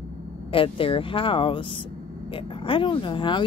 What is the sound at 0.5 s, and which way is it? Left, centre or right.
Speech, left.